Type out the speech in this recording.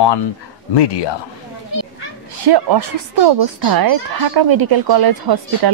One media. সে অসুস্থ অবস্থায় Dhaka medical college hospital.